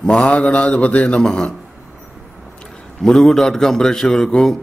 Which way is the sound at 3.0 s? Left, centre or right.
Centre.